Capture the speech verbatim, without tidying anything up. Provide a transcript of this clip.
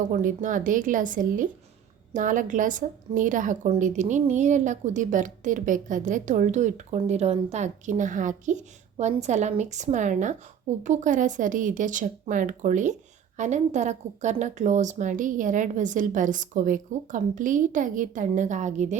ತೊಗೊಂಡಿದ್ನೋ ಅದೇ ಗ್ಲಾಸಲ್ಲಿ ನಾಲ್ಕು ಗ್ಲಾಸ್ ನೀರು ಹಾಕ್ಕೊಂಡಿದ್ದೀನಿ. ನೀರೆಲ್ಲ ಕುದಿ ಬರ್ತಿರಬೇಕಾದ್ರೆ ತೊಳೆದು ಇಟ್ಕೊಂಡಿರೋವಂಥ ಅಕ್ಕಿನ ಹಾಕಿ ಒಂದು ಸಲ ಮಿಕ್ಸ್ ಮಾಡೋಣ. ಉಪ್ಪು ಖಾರ ಸರಿ ಇದೆಯಾ ಚೆಕ್ ಮಾಡ್ಕೊಳ್ಳಿ. ಅನಂತರ ಕುಕ್ಕರ್ನ ಕ್ಲೋಸ್ ಮಾಡಿ ಎರಡು ವಿಸಿಲ್ ಬರೆಸ್ಕೋಬೇಕು. ಕಂಪ್ಲೀಟಾಗಿ ತಣ್ಣಗಾಗಿದೆ.